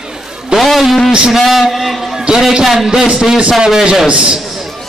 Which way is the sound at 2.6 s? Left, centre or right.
Centre.